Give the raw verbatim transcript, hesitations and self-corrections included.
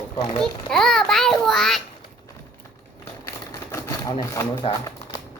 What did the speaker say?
กล้องเลย เออใบหัว เอาเนี่ยของหนูสา